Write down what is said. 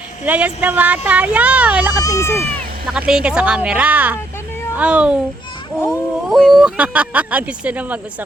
Layas na bata yan. Nakatingin ka sa camera. Ano yun? Oh. Oh. Gusto na mag-usap.